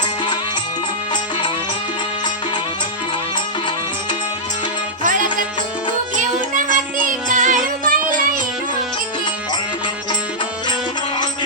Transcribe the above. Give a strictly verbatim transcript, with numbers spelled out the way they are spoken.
हळद कुंकू घेऊन हाती काळूबाई लाईनो किती.